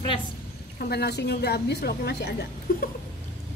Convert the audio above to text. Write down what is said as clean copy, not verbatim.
Fresh. Sampai nasinya udah habis, lauknya masih ada.